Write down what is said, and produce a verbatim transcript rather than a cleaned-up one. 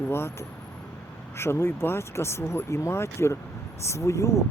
Шануй батька свого і матір свою.